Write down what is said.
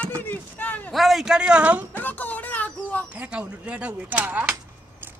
Wewe ikare o hau. Nĩgũkũhũrĩra nguo. He kaũndũ ndĩrenda gwĩka haha.